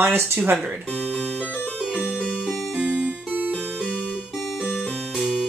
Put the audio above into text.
Minus 200.